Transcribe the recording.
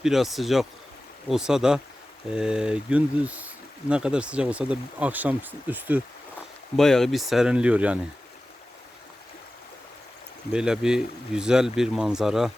Biraz sıcak olsa da gündüz ne kadar sıcak olsa da akşam üstü bayağı bir serinliyor yani. Böyle bir güzel bir manzara.